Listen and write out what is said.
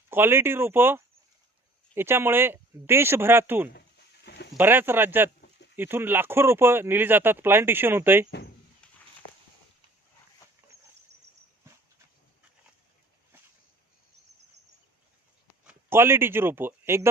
Quality रोपं याच्यामुळे देशभरातून बऱ्याच राज्यात इथून लाखो रोपं नेली जातात, प्लांटेशन होतंय. क्वालिटीची रोपं एकदम.